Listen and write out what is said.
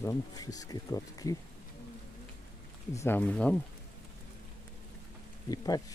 Wszystkie kotki za mną. I patrzcie.